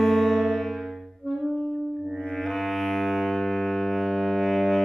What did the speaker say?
(no speech)